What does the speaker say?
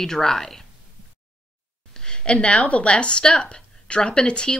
dry. And now the last step. Drop in a tea